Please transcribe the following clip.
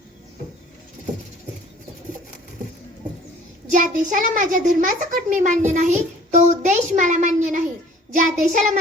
ज्या देशाला माझ्या धर्मासकट मी मान्य नाही, तो देश मला मान्य नाही. ज्या देशाला.